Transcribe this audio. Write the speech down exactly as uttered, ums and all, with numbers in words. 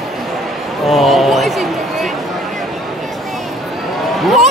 Oh. What is he doing? What?